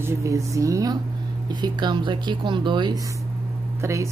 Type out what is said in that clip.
De Vzinho e ficamos aqui com 2, 3.